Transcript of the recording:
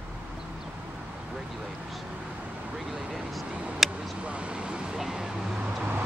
Regulators. Regulate any stealing of his property. Good damn good, too.